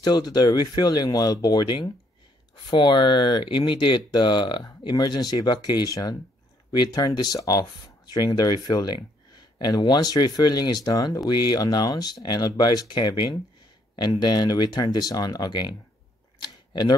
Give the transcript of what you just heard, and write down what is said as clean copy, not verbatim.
Still do the refueling while boarding. For immediate emergency evacuation, we turn this off during the refueling. And once refueling is done, we announce and advise cabin, and then we turn this on again. And